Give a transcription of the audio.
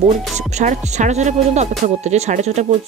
বোন 6:30 পর্যন্ত অপেক্ষা করতে হচ্ছে। 6:30।